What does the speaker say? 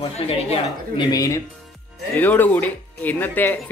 ഭക്ഷണം കഴിക്കുകയാണ് ഇനി മെയിൻ. ഇതോടുകൂടി ഇന്നത്തെ.